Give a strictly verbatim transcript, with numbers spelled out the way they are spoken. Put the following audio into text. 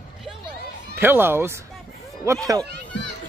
Pillows. Pillows? What pill?